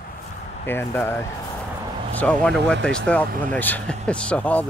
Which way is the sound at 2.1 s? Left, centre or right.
Centre.